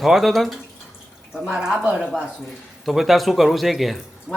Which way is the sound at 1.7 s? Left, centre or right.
Centre.